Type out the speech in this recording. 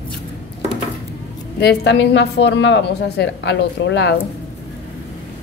De esta misma forma vamos a hacer al otro lado.